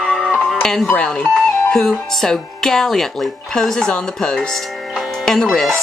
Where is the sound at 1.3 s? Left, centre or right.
Centre.